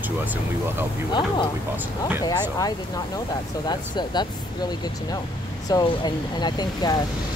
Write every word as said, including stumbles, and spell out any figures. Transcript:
To us, and we will help you whatever Oh, way we possibly can. So. Okay, I, I did not know that. So that's uh, that's really good to know. So, and, and I think uh,